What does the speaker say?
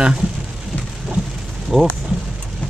Off.